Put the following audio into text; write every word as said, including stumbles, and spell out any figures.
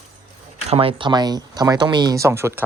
ทำไมทำไมทำไมต้องมีสองชุดครับ